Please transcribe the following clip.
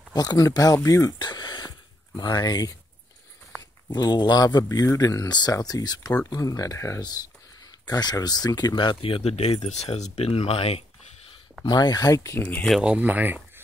Welcome to Powell Butte, my little lava butte in southeast Portland that has, gosh, I was thinking about the other day, this has been my hiking hill, my